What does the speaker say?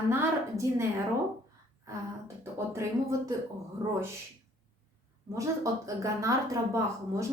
Ganar dinero, тобто отримувати гроші. Можна от ganar trabajo, можна.